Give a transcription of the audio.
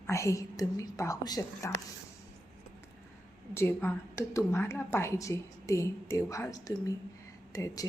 आहे तुम्ही पाहू शकता. जेव्हा तो तुम्हाला पाहिजे ते तेव्हाच तुम्ही त्याचे.